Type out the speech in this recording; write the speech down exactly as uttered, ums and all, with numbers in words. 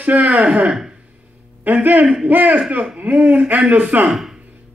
And then where's the moon and the sun?